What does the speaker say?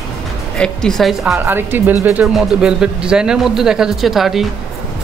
একটি সাইজ। আর আরেকটি ভেলভেটের মধ্যে, ভেলভেট ডিজাইনের মধ্যে দেখা যাচ্ছে 30।